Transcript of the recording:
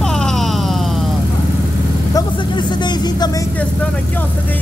Estamos com aquele CDizinho também testando aqui, ó.